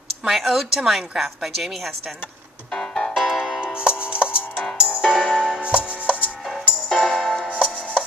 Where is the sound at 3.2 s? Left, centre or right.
Centre.